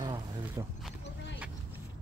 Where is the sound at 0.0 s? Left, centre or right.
Centre.